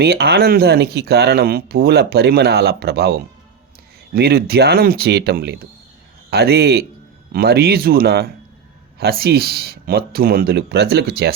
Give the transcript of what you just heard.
మీ ఆనందానికి కారణం పువ్వుల పరిమళాల ప్రభావం. మీరు ధ్యానం చేయటం లేదు. అదే మరీజూనా, హసీష్ మత్తుమందులు ప్రజలకు చేస్తారు.